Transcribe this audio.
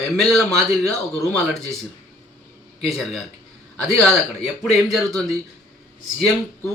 ఎమ్మెల్యేల మాదిరిగా ఒక రూమ్ అలర్ట్ చేసిర్రు కేసీఆర్ గారికి. అది కాదు, అక్కడ ఎప్పుడు ఏం జరుగుతుంది, సీఎంకు.